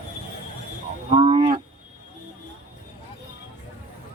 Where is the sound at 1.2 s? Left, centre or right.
Right.